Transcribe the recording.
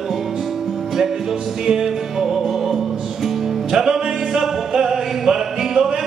De aquellos tiempos, llámame Sapucay, partido de